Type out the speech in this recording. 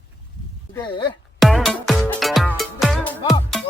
네. 막.